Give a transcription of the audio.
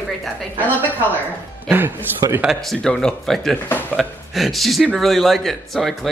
Rate that, thank you. I love the color. Yeah. It's funny, I actually don't know if I did, but she seemed to really like it, so I clicked.